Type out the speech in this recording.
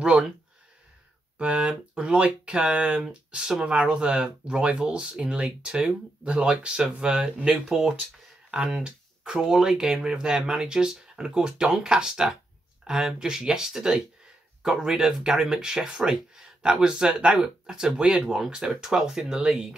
Run. Unlike some of our other rivals in League Two, the likes of Newport and Crawley getting rid of their managers, and of course Doncaster just yesterday got rid of Gary McSheffrey. That's a weird one because they were 12th in the league.